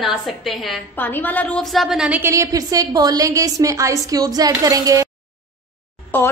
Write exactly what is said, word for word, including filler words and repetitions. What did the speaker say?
बना सकते हैं। पानी वाला रूह अफ़ज़ा बनाने के लिए फिर से एक बाउल लेंगे, इसमें ice cubes add करेंगे और।